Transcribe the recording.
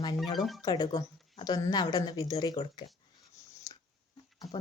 മഞ്ഞളും കടുകും അതൊന്ന് അവിടെ ഒന്ന് വിതറി കൊടുക്കുക. അപ്പോൾ.